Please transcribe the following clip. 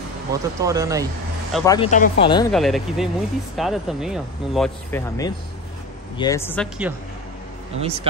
Bota torando aí. O Wagner tava falando, galera, que vem muita escada também, ó, no lote de ferramentas. E é essas aqui, ó. É uma escada.